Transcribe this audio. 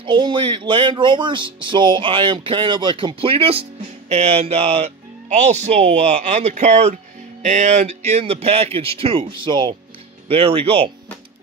Only Land Rovers, so I am kind of a completist, and also on the card and in the package too. So there we go.